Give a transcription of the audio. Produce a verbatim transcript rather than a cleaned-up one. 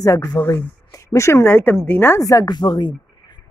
זה הגברים. מי שמנהל את המדינה זה הגברים.